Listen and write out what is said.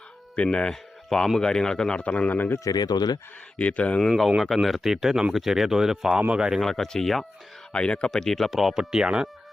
പിന്നെ ഫാം കാര്യങ്ങളൊക്കെ നടത്തണമെന്നുണ്ടെങ്കിൽ ചെറിയ തോതിൽ ഈ തെങ്ങും കവുങ്ങൊക്കെ നിർത്തിയിട്ട് നമുക്ക് ചെറിയ തോതിൽ ഫാം കാര്യങ്ങളൊക്കെ ചെയ്യാം. അതിനൊക്കെ പറ്റിയിട്ടുള്ള പ്രോപ്പർട്ടിയാണ്.